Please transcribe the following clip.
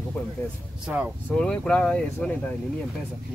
Khu M-Pesa. Sawa. So wewe kula eso nenda nini M-Pesa.